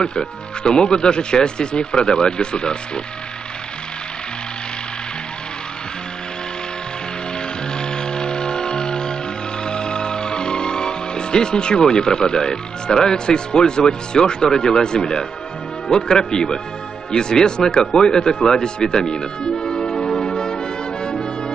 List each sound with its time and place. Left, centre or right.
0.0 s speech: left
7.7 s music: left
9.7 s speech: left
19.6 s brass instrument: left